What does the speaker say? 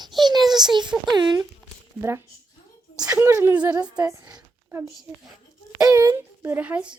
Idę do sejfu. Dobra. Możemy zaraz te babcie. Biorę hajs.